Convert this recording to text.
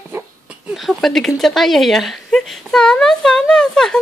Apa digencet ayah ya? Sana, sana, sana.